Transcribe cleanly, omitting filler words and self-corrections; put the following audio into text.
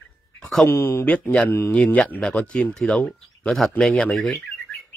Không biết nhìn nhận về con chim thi đấu. Nói thật với anh em là như thế.